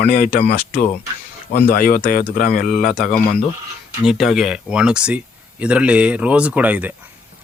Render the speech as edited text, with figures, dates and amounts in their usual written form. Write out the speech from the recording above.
ಒಣ ಐಟಮ್ ಅಷ್ಟು ಒಂದು 50-50 ಗ್ರಾಮ್ ಎಲ್ಲ ತಗೊಂಬಂದು ನೀಟಾಗಿ ಒಣಗಿಸಿ, ಇದರಲ್ಲಿ ರೋಸ್ ಕೂಡ ಇದೆ.